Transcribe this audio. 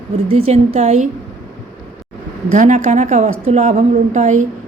వృద్ధి చెందుతాయి. ధన కనక వస్తులాభములుంటాయి.